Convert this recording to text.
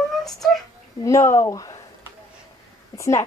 Monster? No. It's not.